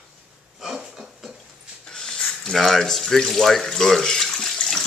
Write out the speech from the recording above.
Nice, big white bush.